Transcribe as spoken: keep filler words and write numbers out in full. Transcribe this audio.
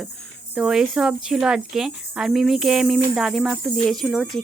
তো এসব ছিল আজকে। আর মিমিকে মিমির দাদিমা একটু দিয়েছিল।